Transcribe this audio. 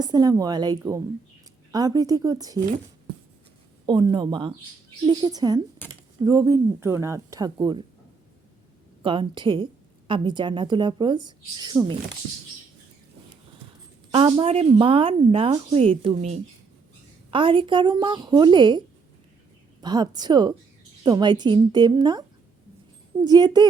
আসসালামু আলাইকুম। আবৃত্তি করছি অন্য মা, লিখেছেন রবীন্দ্রনাথ ঠাকুর। কণ্ঠে আমি জান্নাতুল আফরোজ সুমি। আমার মা না হয়ে তুমি আর কারো মা হলে ভাবছ তোমায় চিনতেম না? যেতে।